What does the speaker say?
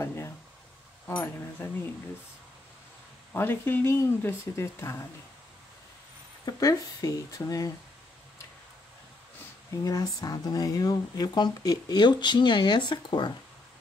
Olha, olha, minhas amigas. Olha que lindo esse detalhe. Fica perfeito, né? Engraçado, né? Eu tinha essa cor.